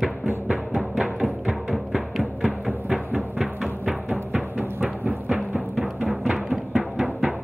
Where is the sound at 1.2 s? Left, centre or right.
Centre.